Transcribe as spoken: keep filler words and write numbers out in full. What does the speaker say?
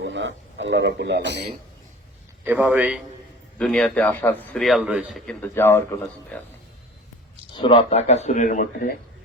না। আল্লাহ রাব্বুল আলামিন এভাবেই দুনিয়াতে আসার সিরিয়াল রয়েছে, কিন্তু যাওয়ার কোনো সিরিয়াল নেই। সূরা তাকাসুরের মধ্যে।